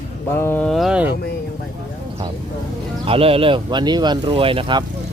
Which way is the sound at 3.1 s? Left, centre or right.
Right.